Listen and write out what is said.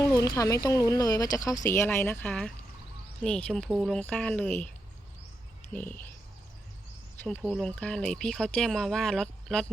ลุ้นค่ะไม่ต้องลุ้นเลยว่าจะเข้าสีอะไรนะคะ นี่ชมพูลงก้านเลย นี่ ชมพูลงก้านเลย พี่เขาแจ้งมาว่าล็อต